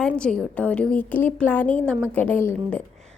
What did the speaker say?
ചെയ്യും കേട്ടോ. ഒരു വീക്കിലി പ്ലാനിങ് നമുക്കിടയിലുണ്ട്.